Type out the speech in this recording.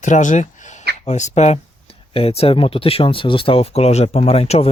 Straży OSP CFMoto 1000 zostało w kolorze pomarańczowym.